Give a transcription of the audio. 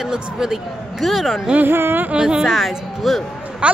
It looks really good on me besides blue.